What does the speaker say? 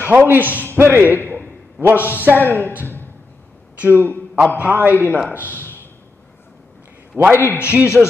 Holy Spirit was sent to abide in us. Why did Jesus